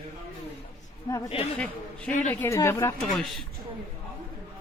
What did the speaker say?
Ne yapacağız? Şehire gelince bıraktık o iş.